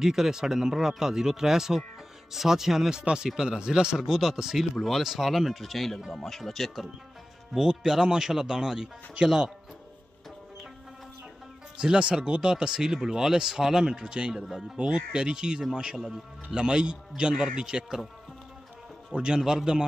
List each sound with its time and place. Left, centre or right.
0.0 s speech: centre
3.0 s a man's voice: right
4.7 s speech: centre
7.5 s a man's voice: centre
11.7 s a man's voice: right
19.1 s a man's voice: centre